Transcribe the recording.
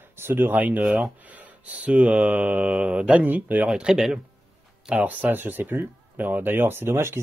Ceux de Reiner, ceux d'Annie, d'ailleurs, elle est très belle. Alors ça, je sais plus. D'ailleurs, c'est dommage qu'ils